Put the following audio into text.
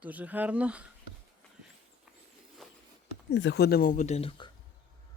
Дуже гарно. І заходимо в будинок.